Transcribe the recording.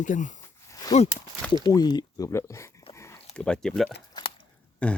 กัน อุ้ยโอ้ยเกือบแล้ว เกือบบาดเจ็บแล้ว